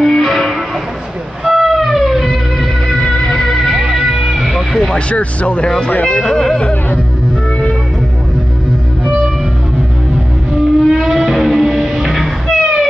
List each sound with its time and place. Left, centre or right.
0.0 s music: centre
3.8 s music: centre
4.8 s speech: left
6.0 s speech: centre
10.5 s music: centre
12.5 s music: centre